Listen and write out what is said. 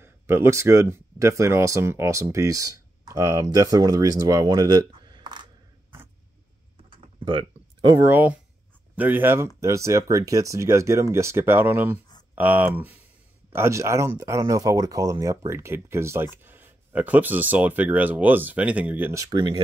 But it looks good. Definitely an awesome, awesome piece. Definitely one of the reasons why I wanted it. But overall, there you have them. There's the upgrade kits. Did you guys get them? You guys skip out on them? I don't know if I would have called them the upgrade kit, because like Eclipse is a solid figure as it was. If anything, you're getting a screaming head.